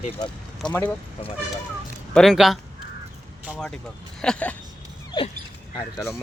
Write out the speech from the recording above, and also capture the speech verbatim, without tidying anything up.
કમાટી બાગ, કમાટી બાગ. પરીન કા? કમાટી બાગ. સારું, ચાલો.